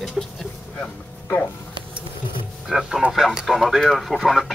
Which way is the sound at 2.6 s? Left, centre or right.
Centre.